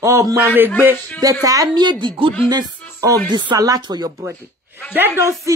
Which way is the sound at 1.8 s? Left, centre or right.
Right.